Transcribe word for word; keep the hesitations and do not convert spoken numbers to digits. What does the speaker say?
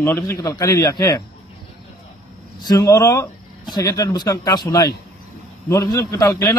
Notification kwtal kari riyakhe chwng oro secretary bwskang kasunai notification kwtal.